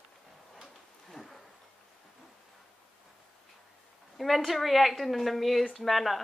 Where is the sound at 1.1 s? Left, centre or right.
Centre.